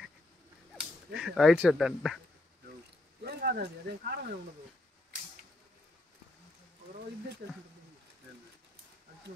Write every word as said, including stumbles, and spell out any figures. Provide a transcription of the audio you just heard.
White shirt అంట. ఏం కాదు అది, అదేం కారం ఏమి ఉండదు. ఒకరోజు ఇద్దే తెలుసు.